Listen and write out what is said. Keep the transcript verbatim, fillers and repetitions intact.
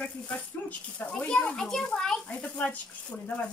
Какие костюмчики-то. Ой-ой-ой. А это платьишко, что ли? Давай.